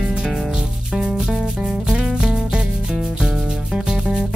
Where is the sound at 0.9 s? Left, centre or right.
Centre.